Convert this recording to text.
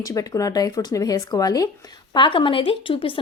పెట్టుకున్న డ్రై ఫ్రూట్స్ని వేసుకోవాలి. పాకం అనేది చూపిస్తున్న.